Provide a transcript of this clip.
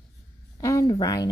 And rhino.